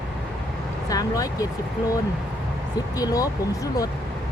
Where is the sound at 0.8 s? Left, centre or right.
Centre.